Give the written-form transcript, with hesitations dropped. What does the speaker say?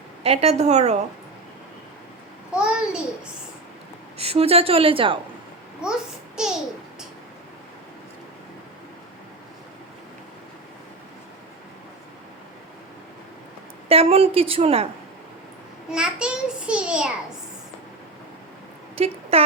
এটা ধরো। Hold this. সোজা চলে যাও। Go straight. তেমন কিছু না। Nothing serious. ঠিক তা।